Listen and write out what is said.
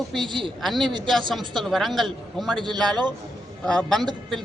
PG అన్ని విద్యా సంస్థలు వరంగల్ ఉమ్మడి జిల్లాలో బంద్కు.